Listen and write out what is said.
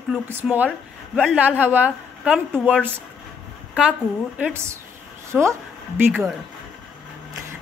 Look small. When Lal Hawa come towards Kaku, it's so bigger.